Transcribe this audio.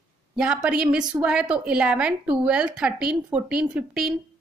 यहाँ पर ये मिस हुआ है तो 11, 12, 13, 14, 15।